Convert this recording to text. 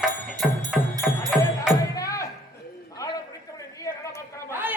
அடே நாராயணா, ஆள பிடித்தவனை நீயே நட பார்க்கலாமா?